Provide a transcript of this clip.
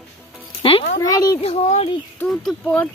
हैं?